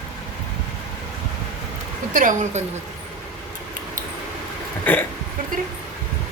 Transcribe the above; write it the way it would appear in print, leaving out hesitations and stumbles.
குத்துரு, அவங்களுக்கு கொஞ்சம் குத்துரு, கொடுத்துரு.